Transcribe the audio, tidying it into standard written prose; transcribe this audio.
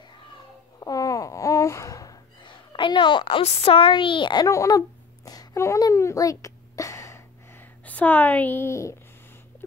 Oh, I know. I'm sorry. I don't want to, like, sorry.